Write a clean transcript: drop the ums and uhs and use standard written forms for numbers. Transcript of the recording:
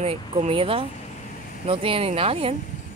Comida, no tiene ni nadie.